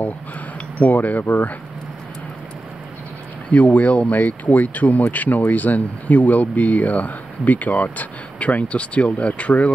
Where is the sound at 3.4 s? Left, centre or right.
Left.